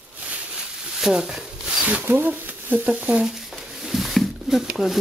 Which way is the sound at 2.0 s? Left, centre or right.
Right.